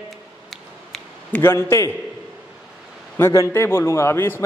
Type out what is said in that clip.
घंटे, मैं घंटे बोलूँगा अभी इसमें।